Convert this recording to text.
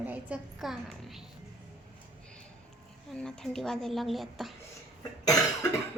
निवडायचं काम. यांना थंडी वाजायला लागली आता.